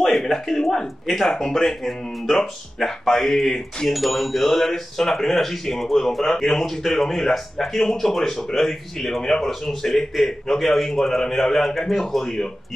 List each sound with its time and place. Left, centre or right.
0.0 s speech: centre